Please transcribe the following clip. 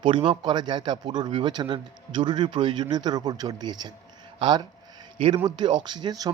পরিমাপ করা যায় তা পুনর্বিবেচনার জরুরি প্রয়োজনীয়তার উপর জোর দিয়েছেন। আর এর মধ্যে অক্সিজেন।